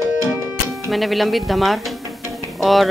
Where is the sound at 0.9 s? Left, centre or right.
Centre.